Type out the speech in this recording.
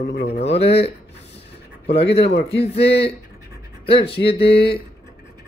Números ganadores. Por aquí tenemos el 15, el 7.